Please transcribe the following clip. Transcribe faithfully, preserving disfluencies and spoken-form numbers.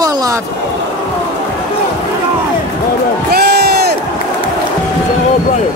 On, lad. Yeah!